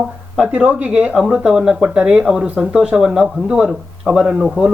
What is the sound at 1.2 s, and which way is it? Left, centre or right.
Speech, centre.